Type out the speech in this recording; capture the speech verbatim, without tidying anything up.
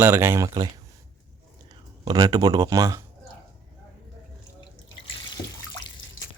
நல்லா இருக்காங்க மக்களே. ஒரு நெட்டு போட்டு பார்ப்போமா?